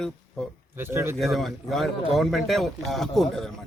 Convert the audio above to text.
యజమాని, గవర్నమెంటే హక్కు ఉంటుంది అనమాట.